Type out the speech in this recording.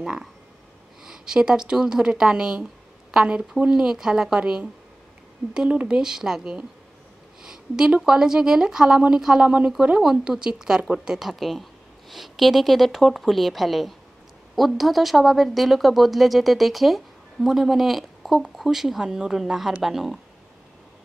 না। সে তার চুল ধরে টানে, কানের ফুল নিয়ে খেলা করে। দিলুর বেশ লাগে। দিলু কলেজে গেলে খালামণি খালামণি করে অন্তু চিৎকার করতে থাকে, কেঁদে কেঁদে ঠোঁট ফুলিয়ে ফেলে। উদ্ধত স্বভাবের দিলুকে বদলে যেতে দেখে মনে মনে খুব খুশি হন নুরুন নাহার বানু।